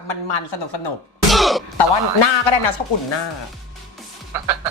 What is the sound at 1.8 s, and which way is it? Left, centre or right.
A man's voice, left.